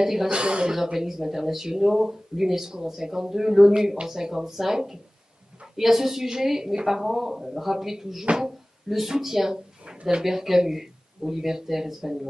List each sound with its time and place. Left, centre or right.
0.0 s speech: centre
0.3 s speech: right
0.9 s speech: centre
8.3 s speech: right
8.8 s speech: centre